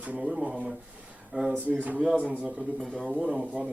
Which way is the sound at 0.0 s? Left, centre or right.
Right.